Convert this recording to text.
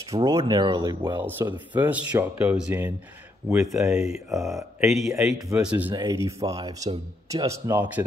Extraordinarily well. So the first shot goes in with a 88 versus an 85, so just knocks it.